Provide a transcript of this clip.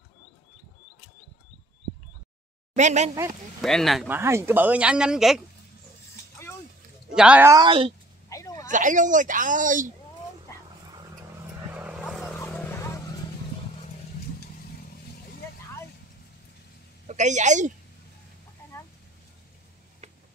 Ben. Ben này, má cái bự nhanh nhanh kìa. Trời ơi. Sảy luôn rồi trời. Nó kỳ vậy.